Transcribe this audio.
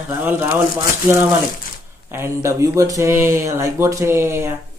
రావాలి రావాలి, ఫాస్ట్గా రావాలి. And view బట్సే, like బట్సే.